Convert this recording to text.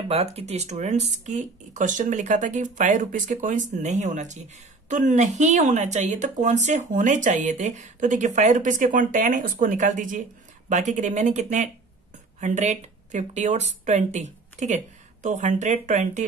बात की थी स्टूडेंट्स की क्वेश्चन में लिखा था कि 5 रुपीज के कॉइन्स नहीं होना चाहिए, तो नहीं होना चाहिए तो कौन से होने चाहिए थे? तो देखिए 5 रुपीज के कॉइन 10 है, उसको निकाल दीजिए, बाकी के रिमेनिंग कितने 100, 50 और 20, ठीक है। तो 100, 20,